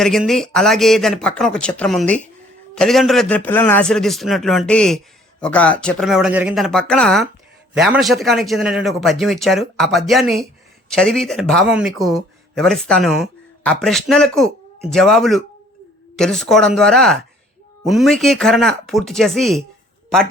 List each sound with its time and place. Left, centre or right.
0.0 s a man's voice: centre